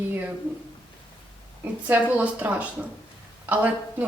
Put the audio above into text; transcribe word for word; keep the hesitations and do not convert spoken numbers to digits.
І це було страшно. Але, ну,